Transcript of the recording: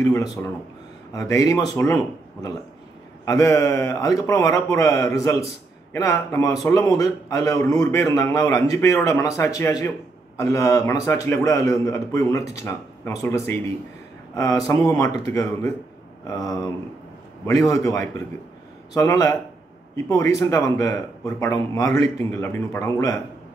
தீர்வுகளை சொல்லணும், அதை தைரியமாக சொல்லணும் முதல்ல. அதை அதுக்கப்புறம் வரப்போகிற ரிசல்ட்ஸ், ஏன்னா நம்ம சொல்லும் போது அதில் ஒரு 100 பேர் இருந்தாங்கன்னா ஒரு 5 பேரோட மனசாட்சியாச்சும் அதில் மனசாட்சியில் கூட அதில் வந்து அது போய் உணர்த்திச்சுன்னா நம்ம சொல்கிற செய்தி சமூக மாற்றத்துக்கு அது வந்து வழிவகுக்க வாய்ப்பு இருக்குது. ஸோ அதனால் இப்போது ரீசெண்டாக வந்த ஒரு படம் மார்கழி திங்கள் அப்படின்னு படம் கூட.